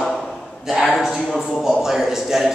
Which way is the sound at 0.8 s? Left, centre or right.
Centre.